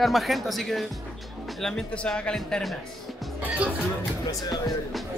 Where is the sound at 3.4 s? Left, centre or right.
Right.